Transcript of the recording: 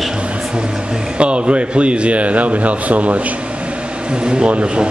Oh, great, please, yeah, that would help so much. Wonderful.